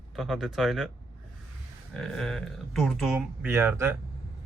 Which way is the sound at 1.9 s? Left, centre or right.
Centre.